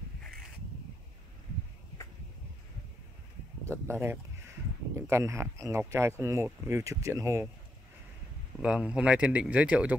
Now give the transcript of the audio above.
Rất là đẹp. Những căn Ngọc Trai 01 view trực diện hồ. Vâng, hôm nay Thiên Định giới thiệu cho.